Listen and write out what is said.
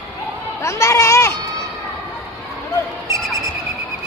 頑張れ。